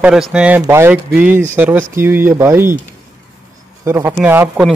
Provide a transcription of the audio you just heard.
पर इसने बाइक भी सर्विस की हुई है भाई, सिर्फ अपने आप को नहीं।